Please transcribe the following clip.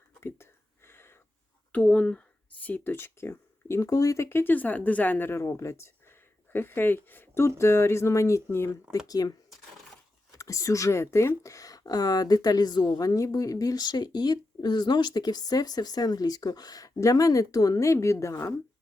Під тон сіточки. Інколи і таке дизайнери роблять. Хе-хей. Тут різноманітні такі сюжети, деталізовані більше, і знову ж таки все-все-все англійською. Для мене то не біда.